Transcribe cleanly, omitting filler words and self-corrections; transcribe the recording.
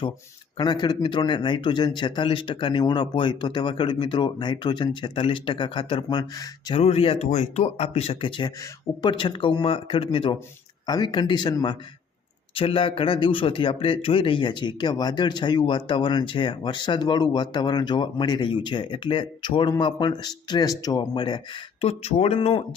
ઘણા ખેડૂત મિત્રોને નાઇટ્રોજન 46%ની ઉણપ હોય તો તેવા ખેડૂત મિત્રો નાઇટ્રોજન 46% ખાતર પણ જરૂરિયાત હોય તો આપી શકે છે. ઉપર છંટકાવમાં ખેડૂત મિત્રો, આવી કન્ડિશનમાં છેલ્લા ઘણા દિવસોથી આપણે જોઈ રહ્યા છીએ કે વાદળછાયું વાતાવરણ છે, વરસાદવાળું વાતાવરણ જોવા મળી રહ્યું છે, એટલે છોડમાં પણ સ્ટ્રેસ જોવા મળે. તો છોડનો